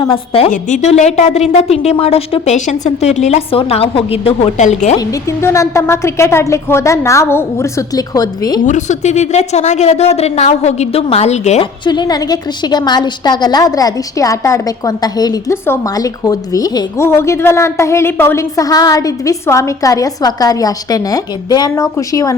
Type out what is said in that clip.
ನಮಸ್ತೆ. ಎದ್ದಿದ್ದು ಲೇಟ್ ಆದ್ರಿಂದ ತಿಂಡಿ ಮಾಡೋಷ್ಟು ಪೇಷನ್ಸ್ ಅಂತೂ ಇರ್ಲಿಲ್ಲ. ಸೊ ನಾವು ಹೋಗಿದ್ದು ಹೋಟೆಲ್ಗೆ. ತಿಂಡಿ ತಿಂದು ನನ್ನ ತಮ್ಮ ಕ್ರಿಕೆಟ್ ಆಡ್ಲಿಕ್ಕೆ ಹೋದ, ನಾವು ಊರು ಸುತ್ತಲಿಕ್ಕೆ ಹೋದ್ವಿ. ಊರು ಸುತ್ತಿದ್ರೆ ಚೆನ್ನಾಗಿರೋದು, ಆದ್ರೆ ನಾವು ಹೋಗಿದ್ದು ಮಾಲ್ಗೆ. ಆಕ್ಚುಲಿ ನನಗೆ ಕೃಷಿಗೆ ಮಾಲ್ ಇಷ್ಟ ಆಗಲ್ಲ, ಆದ್ರೆ ಅದಿಷ್ಟಿ ಆಟ ಆಡ್ಬೇಕು ಅಂತ ಹೇಳಿದ್ಲು. ಸೊ ಮಾಲಿಗೆ ಹೋದ್ವಿ. ಹೇಗೂ ಹೋಗಿದ್ವಲ್ಲ ಅಂತ ಹೇಳಿ ಬೌಲಿಂಗ್ ಸಹ ಆಡಿದ್ವಿ. ಸ್ವಾಮಿ ಕಾರ್ಯ ಸ್ವಕಾರ್ಯ ಅಷ್ಟೇನೆ. ಗೆದ್ದೆ ಅನ್ನೋ ಖುಷಿ.